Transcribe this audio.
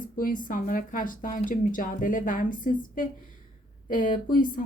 Bu insanlara karşı daha önce mücadele vermişsiniz ve bu insan.